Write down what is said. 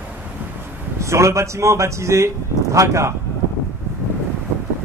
Sur le bâtiment baptisé Drakkar.